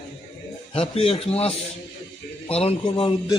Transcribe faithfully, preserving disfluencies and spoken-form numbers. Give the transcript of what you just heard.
Happy Xmas পালন করবার উদ্দেশ্যে।